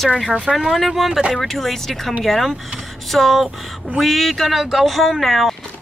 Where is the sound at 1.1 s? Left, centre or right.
Centre.